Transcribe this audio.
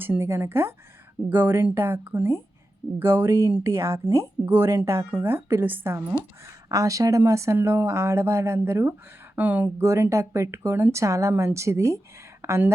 వచ్చింది కనుక గౌరింటాకుని, గౌరీ ఇంటి ఆకుని గోరింటాకుగా పిలుస్తాము. ఆషాఢ మాసంలో ఆడవాళ్ళందరూ గోరింటాకు పెట్టుకోవడం చాలా మంచిది.